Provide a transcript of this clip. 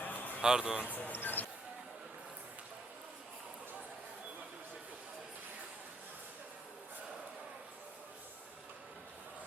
Pardon.